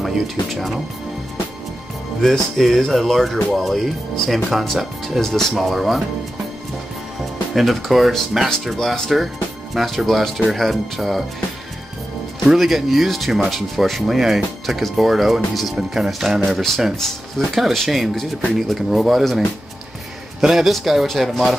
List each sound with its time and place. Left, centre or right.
0.0 s speech: centre
2.2 s speech: centre
7.5 s speech: centre
8.7 s speech: centre
12.4 s speech: centre